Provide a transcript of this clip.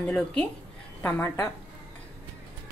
అందులోకి టమాటా.